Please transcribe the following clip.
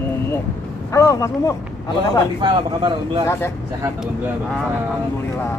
Mumu. Halo Mas Mumu, apa kabar? Halo Bang Difal, apa kabar? Alhamdulillah. Sehat ya? Sehat, alhamdulillah Bang Difal. Alhamdulillah.